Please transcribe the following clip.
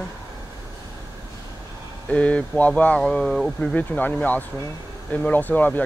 Et pour avoir au plus vite une rémunération et me lancer dans la vie.